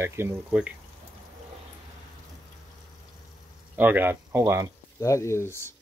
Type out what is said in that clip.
Back in real quick. Oh god, hold on. That is